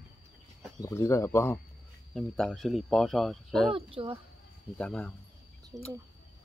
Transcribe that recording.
Được gì cái bao em ta xử lý bao sao sẽ. Chúa. Ta mà.